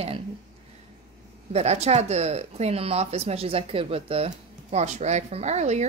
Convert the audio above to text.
But I tried to clean them off as much as I could with the wash rag from earlier.